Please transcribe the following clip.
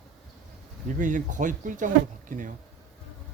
이건 이제 거의 꿀잠으로 바뀌네요.